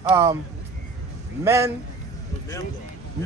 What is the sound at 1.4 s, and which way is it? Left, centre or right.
Speech, centre.